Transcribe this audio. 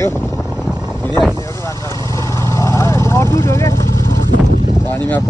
हिँडिहाल्ने हो कि बान्दारमा? अटुट हो क्या। पानीमा।